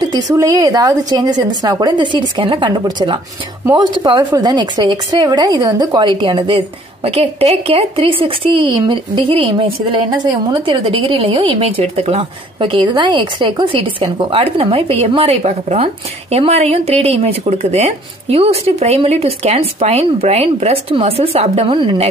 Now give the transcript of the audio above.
திசுலேயே ஏதாவது சேஞ்சஸ் இருந்துச்சுன்னா கூட இந்த சிடி ஸ்கேன்ல கண்டுபிடிச்சிடலாம். Most powerful than X-ray. X-ray விட இது வந்து குவாலிட்டியானது. Okay, take a 360 degree image. இதுல என்ன செய்யும், 360 டிகிரிலையும் இமேஜ் எடுத்துக்கலாம். ஓகே, இதுதான் எக்ஸ்ரேக்கும் சிடி ஸ்கேனுக்கும். அடுத்து நம்ம இப்போ எம்ஆர்ஐ பார்க்க போறோம். எம்ஆர்ஐயும் 3D image கொடுக்குது. Used primarily to scan spine, brain, breast, muscles, abdomen, neck.